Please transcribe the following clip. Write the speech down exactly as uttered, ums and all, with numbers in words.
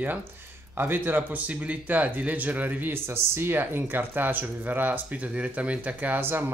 Avete la possibilità di leggere la rivista sia in cartaceo, vi verrà spedita direttamente a casa, ma